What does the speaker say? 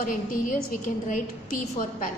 Anteriors, we can write P for palace.